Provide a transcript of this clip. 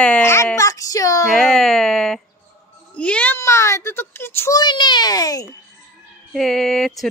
এক বাক্স। হ্যাঁ। ইয়ে মা, এতে তো কিছুই নেই। এ।